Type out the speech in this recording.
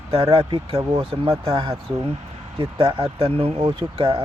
Tatra bhikkhavo samādahaṃsu, cittaṃ attano ujukamakaṃsu.